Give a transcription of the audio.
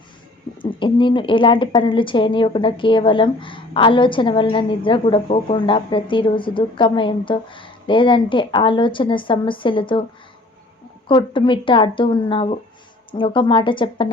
నిన్ను ఎలాంటి పనులు చేయనివ్వకుండా కేవలం ఆలోచన వలన నిద్ర కూడా పోకుండా ప్రతిరోజు దుఃఖమయంతో లేదంటే ఆలోచన సమస్యలతో కొట్టుమిట్టాడుతూ ఉన్నావు. ఒక మాట చెప్పనా?